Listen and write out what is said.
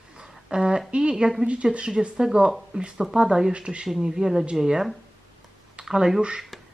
I jak widzicie, 30 listopada jeszcze się niewiele dzieje, ale już.